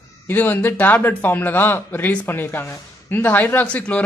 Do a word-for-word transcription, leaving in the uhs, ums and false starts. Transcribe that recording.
இது வந்து டேப்லெட் ஃபார்மில் தான் ரிலீஸ் பண்ணியிருக்காங்க. இந்த ஹைட்ராக்சி குளோரோ.